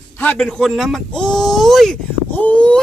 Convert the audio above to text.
ถ้าเป็นคนนะมันโอ้ยโอ้